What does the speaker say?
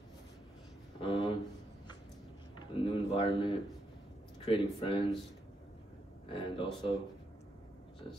The new environment, creating friends, and also just